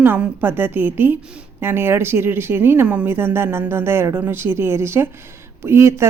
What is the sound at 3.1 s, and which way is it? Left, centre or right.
A man's voice, right.